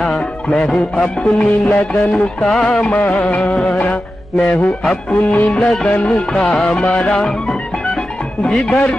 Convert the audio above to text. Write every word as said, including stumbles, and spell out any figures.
मैं हूँ अपनी लगन का मारा, मैं हूँ अपनी लगन का मारा। जिधर।